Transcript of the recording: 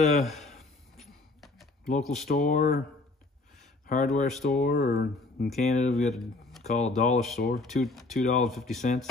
The local store, hardware store, or in Canada we got to call a dollar store, $2.50.